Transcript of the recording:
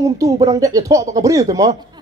Kumtu ba dang dep ïathoh bad ka briew te mo.